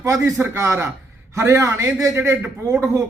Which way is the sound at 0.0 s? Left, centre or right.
Right.